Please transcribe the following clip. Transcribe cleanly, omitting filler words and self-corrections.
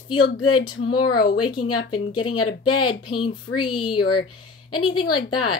Feel good tomorrow, waking up and getting out of bed pain-free or anything like that.